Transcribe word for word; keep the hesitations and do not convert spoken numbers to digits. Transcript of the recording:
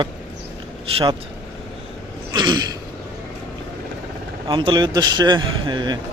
সাত। আমতলীর উদ্দেশ্যে।